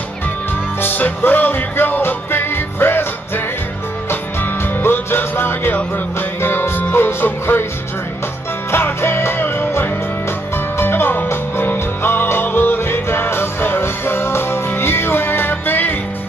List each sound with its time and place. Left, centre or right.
0.7 s music: left
4.1 s music: left
8.7 s music: left